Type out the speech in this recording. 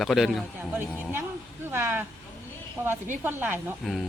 เราก็เดิน จ้ะบ่ได้คิดหยังคือว่า เพราะว่าสิมีคนหลายเนาะ อืม